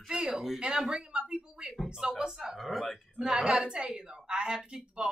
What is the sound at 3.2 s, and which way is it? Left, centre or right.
A woman's voice, centre.